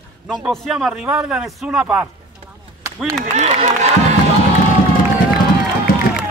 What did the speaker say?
non possiamo arrivare da nessuna parte. Quindi io vi ringrazio.